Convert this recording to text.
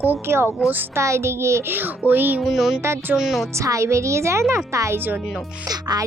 কি অবস্থা এদিকে, ওই উনুনটার জন্য ছাই বেরিয়ে যায় না, তাই জন্য। আর।